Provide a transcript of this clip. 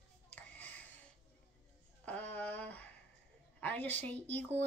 I just say Eagles.